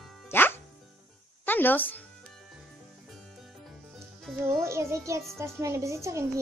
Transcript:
Ja? Dann los. So, ihr seht jetzt, dass meine Besitzerin hier